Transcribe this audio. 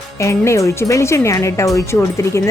എണ്ണ ഒഴിച്ച്, വെളിച്ചെണ്ണയാണ് കേട്ടോ ഒഴിച്ചു കൊടുത്തിരിക്കുന്നത്.